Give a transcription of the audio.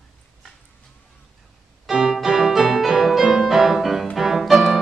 (no speech)